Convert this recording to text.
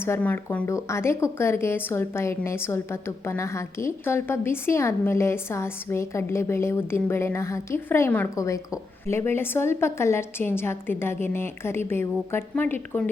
ಮಾಡಿಕೊಂಡು ಅದೇ ಕುಕ್ಕರ್ಗೆ ಸ್ವಲ್ಪ ಎಣ್ಣೆ, ಸ್ವಲ್ಪ ತುಪ್ಪನ ಹಾಕಿ ಸ್ವಲ್ಪ ಬಿಸಿ ಆದಮೇಲೆ ಸಾಸಿವೆ, ಕಡಲೆಬೇಳೆ, ಉದ್ದಿನಬೇಳೆನ ಹಾಕಿ ಫ್ರೈ ಮಾಡ್ಕೋಬೇಕು. ಕಡಲೆಬೇಳೆ ಸ್ವಲ್ಪ ಕಲರ್ ಚೇಂಜ್ ಆಗ್ತಿದ್ದಾಗೇ ಕರಿಬೇವು, ಕಟ್ ಮಾಡಿ.